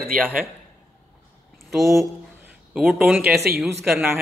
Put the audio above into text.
दिया है, तो वो टोन कैसे यूज़ करना है।